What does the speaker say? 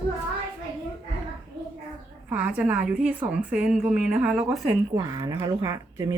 ฝาจะหนาอยู่ที่2เซนก็มีนะคะ แล้วก็เซนกว่านะคะ ลูกค้าจะมี